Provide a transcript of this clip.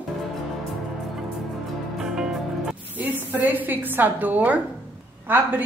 Spray fixador. Abri.